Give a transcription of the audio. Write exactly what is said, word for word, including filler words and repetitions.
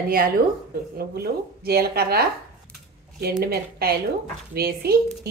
ధనియాలు, నువ్వులు, జీలకర్ర, ఎండుమిరపకాయలు వేసి.